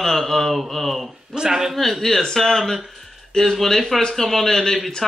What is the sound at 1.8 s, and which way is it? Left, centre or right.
Speech, centre.